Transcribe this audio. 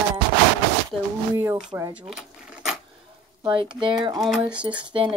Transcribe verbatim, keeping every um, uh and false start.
They're real fragile. Like, they're almost as thin